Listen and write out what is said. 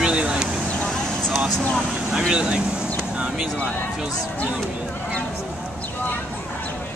Really like it. It's awesome. I really like it. It means a lot. It feels really good.